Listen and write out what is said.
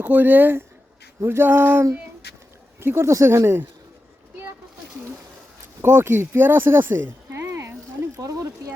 কই রে নুরজাহান, কি করতেছো এখানে? কি পেয়ারা আছে গাছে? হ্যাঁ, অনেক বড় বড় পেয়ারা।